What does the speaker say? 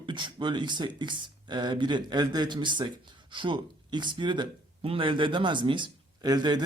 3 bölü x, x1'i elde etmişsek şu x1'i de bunu da elde edemez miyiz? Elde.